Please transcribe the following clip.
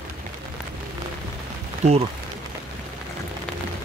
Тур.